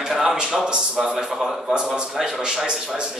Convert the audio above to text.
Keine Ahnung, ich glaube, dass es so war. Vielleicht war es auch alles gleich oder scheiße, ich weiß es nicht.